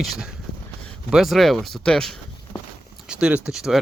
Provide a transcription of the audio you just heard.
Без реверсу теж 404.